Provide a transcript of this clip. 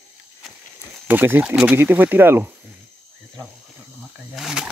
Lo que hiciste fue tirarlo. Sí, ahí otra hoja, pero más callado.